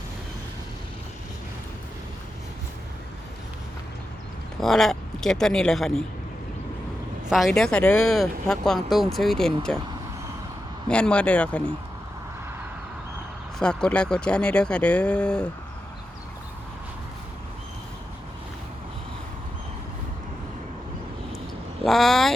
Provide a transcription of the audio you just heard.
พอละ เก็บเท่านี้เลยค่ะนี่ ฝากอีกเด้อค่ะเด้อ ผักกวางตุ้งสวีเดนจ้ะ แม่นหมดเลยเหรอค่ะนี่ ฝากกดไลค์กดแชร์ให้เด้อค่ะเด้อ หลาย